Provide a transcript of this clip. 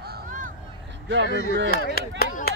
Good job, baby girl.